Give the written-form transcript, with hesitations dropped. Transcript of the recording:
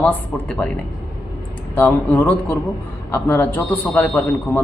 নামাজ পড়তে পারি নাই। তা আমি অনুরোধ করব, আপনারা যত সকালে পারবেন ঘুমানো।